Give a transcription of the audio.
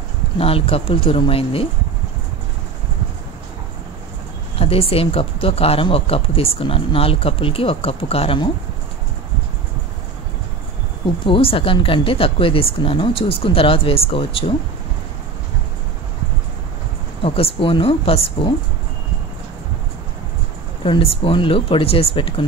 4 కప్పులు తురుమైంది. అదే సేమ్ కప్పుతో కారం 1 కప్పు తీసుకున్నాను. 4 కప్పులకి 1 కప్పు కారము. ఉప్పు సగం కంటే తక్కువే తీసుకున్నాను, చూసుకున్న తర్వాత వేసుకోవచ్చు. 1 స్పూను పసుపు, 2 స్పూన్లు పొడి చేసి పెట్టుకున్న.